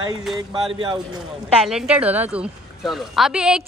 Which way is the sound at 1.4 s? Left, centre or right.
Centre.